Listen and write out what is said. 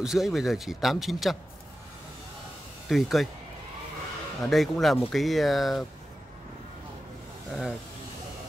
Rưỡi bây giờ chỉ 800-900 tùy cây. Đây cũng là một cái.